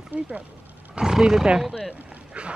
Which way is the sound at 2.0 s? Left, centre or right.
Right.